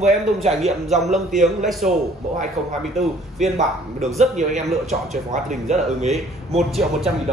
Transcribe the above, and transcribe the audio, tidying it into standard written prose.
Với em Tùng trải nghiệm dòng lông tiếng Lexo mẫu 2024, phiên bản được rất nhiều anh em lựa chọn chơi phòng hát đình rất là ưng ý, 1.100.000 đồng.